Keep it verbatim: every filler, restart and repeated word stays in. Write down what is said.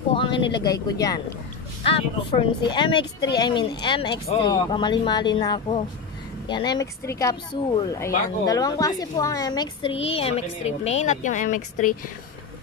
Po ang inilagay ko dyan. Ah, Fern-C, M X three, I mean M X three. Oo. Pamali-mali na ako. Yan, M X three capsule. Ayan, Bago, dalawang klase po ang M X three, M X three plain at yung M X three.